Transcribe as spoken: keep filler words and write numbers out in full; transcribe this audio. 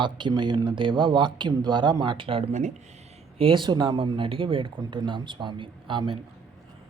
వాక్యమై ఉన్న దేవ, వాక్యం ద్వారా మాట్లాడమని ఏసునామం అడిగి వేడుకుంటున్నాం స్వామి, ఆమెన్.